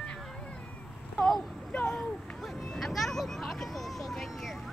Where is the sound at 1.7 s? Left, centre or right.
Centre.